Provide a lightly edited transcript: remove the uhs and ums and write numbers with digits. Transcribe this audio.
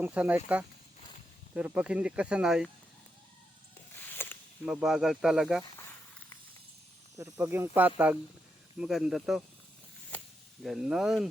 Kung sanay ka. Pero pag hindi ka sanay, mabagal talaga. Pero pag yung patag, maganda to. Ganon.